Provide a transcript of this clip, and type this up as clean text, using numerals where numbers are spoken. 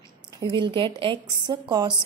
We will get x cos